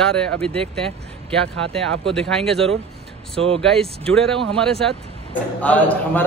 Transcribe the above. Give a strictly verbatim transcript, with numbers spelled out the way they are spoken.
जा रहे हैं, अभी देखते हैं क्या खाते हैं, आपको दिखाएंगे ज़रूर। सो गाइस जुड़े रहो हमारे साथ। आज हमारा।